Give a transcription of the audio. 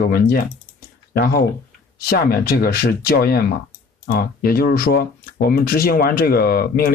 个文件，然后下面这个是校验码啊，也就是说我们执行完这个命令。